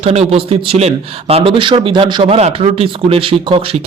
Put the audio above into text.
অনুষ্ঠানে উপস্থিত ছিলেন পাণ্ডবেশ্বর বিধানসভার 18টি স্কুলের শিক্ষক।